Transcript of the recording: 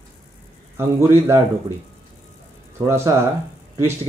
अंगूरी दाल ढोकड़ी थोड़ा सा ट्विस्ट।